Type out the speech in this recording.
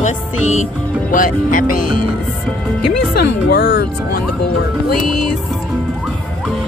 Let's see what happens. Give me some words on the board, please.